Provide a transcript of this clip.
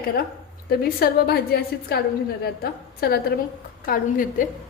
करा. तर मी सर्व भाजी अशीच काढून घेणार आहे आता. चला तर मग काढून घेते.